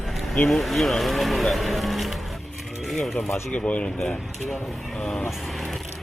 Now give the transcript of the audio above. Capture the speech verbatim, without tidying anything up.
이 뭐, 이건 어느 거 먹을래? 이게 좀 맛있게 보이는데. 이거는 어. 맛있어.